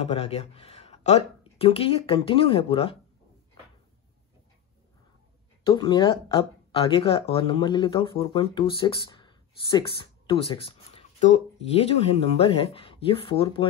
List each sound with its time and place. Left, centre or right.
0.0 s speech: left
5.6 s speech: centre